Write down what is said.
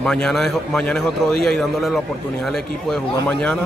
Mañana es otro día y dándole la oportunidad al equipo de jugar mañana.